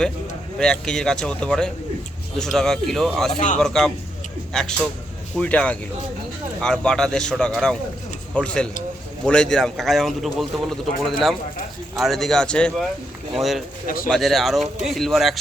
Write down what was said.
প্রায় 1 কেজির কাছে হতে পারে, 200 টাকা কিলো। আর সিলভার কাপ 120 টাকা কিলো, আর বাটা 150 টাকা। রাও হোলসেল বলেই দিলাম, কাকা যখন দুটো বলতে বললো দুটো বলে দিলাম। আর এদিকে আছে আমাদের বাজারে আরও সিলভার।